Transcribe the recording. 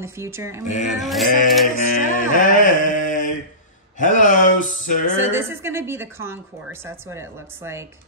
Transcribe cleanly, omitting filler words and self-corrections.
The future, and we hey, hello, sir. So this is going to be the concourse. That's what it looks like.